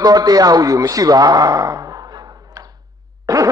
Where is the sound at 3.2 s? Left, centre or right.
Right.